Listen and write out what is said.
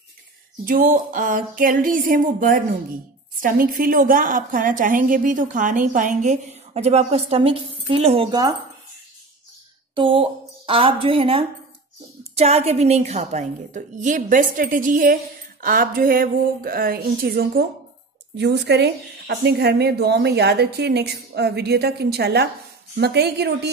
जो कैलोरीज हैं वो बर्न होंगी, स्टमक फिल होगा, आप खाना चाहेंगे भी तो खा नहीं पाएंगे। और जब आपका स्टमक फिल होगा तो आप जो है ना चाह के भी नहीं खा पाएंगे। तो ये बेस्ट स्ट्रेटेजी है, आप जो है वो इन चीज़ों को यूज़ करें अपने घर में, दुआओं में याद रखिए। नेक्स्ट वीडियो तक इंशाल्लाह मकई की रोटी।